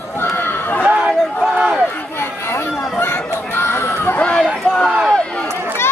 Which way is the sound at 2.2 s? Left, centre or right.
Left.